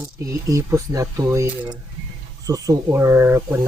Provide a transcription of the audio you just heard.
Ti ipos datoy suso or kung.